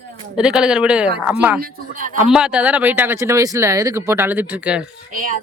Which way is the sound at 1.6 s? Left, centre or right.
Right.